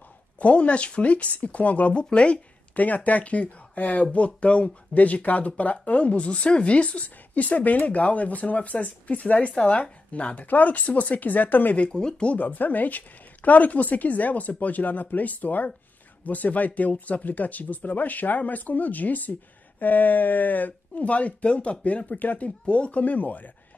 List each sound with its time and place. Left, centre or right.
0.4 s speech: left
11.8 s speech: centre
12.4 s speech: left